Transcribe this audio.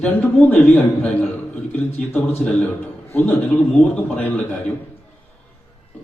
രണ്ട് മൂന്ന് എളിയ അഭിപ്രായങ്ങൾ, ഒരിക്കലും ചീത്ത പറച്ചിലല്ല കേട്ടോ. ഒന്ന്, നിങ്ങൾക്ക് മൂവർക്കും പറയാനുള്ള കാര്യം.